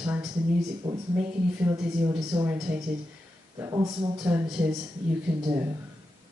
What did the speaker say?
Time to the music or it's making you feel dizzy or disorientated, there are some alternatives you can do.